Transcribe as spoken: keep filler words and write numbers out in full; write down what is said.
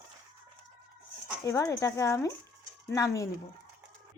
এবার এটাকে আমি নামিয়ে নেব।